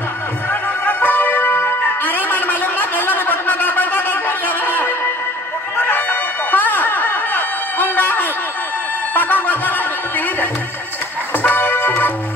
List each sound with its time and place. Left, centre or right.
0.5 s music: left